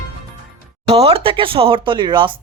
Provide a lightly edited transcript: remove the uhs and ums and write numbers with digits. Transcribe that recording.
শহর থেকে শহরতলির রাস্তা।